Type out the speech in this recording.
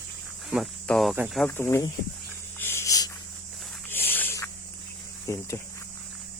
มาต่อกันครับตรงนี้ เห็นจะ